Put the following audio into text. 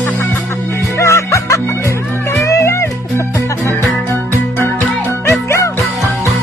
Kaya yan! Let's go!